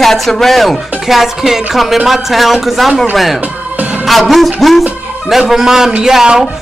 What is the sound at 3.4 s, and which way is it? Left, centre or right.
Music, right.